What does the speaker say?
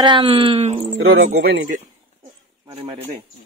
आराम। र' र' गबाय नै बे मारै मारै दै।